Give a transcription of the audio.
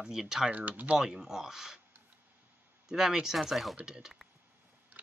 The entire volume off. Did that make sense? I hope it did.